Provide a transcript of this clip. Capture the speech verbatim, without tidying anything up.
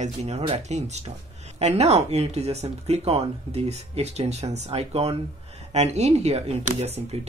Has been you know, rightly installed. And now you need to just simply click on this extensions icon, and in here you need to just simply